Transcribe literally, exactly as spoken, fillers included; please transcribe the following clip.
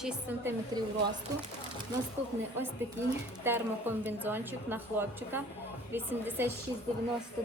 шість сантиметрів росту. Наступний ось такий термокомбінзончик на хлопчика вісімдесят шість дев'яносто.